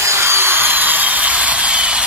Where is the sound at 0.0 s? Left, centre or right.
Centre.